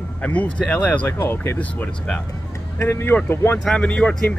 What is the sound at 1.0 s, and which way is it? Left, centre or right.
Speech, left.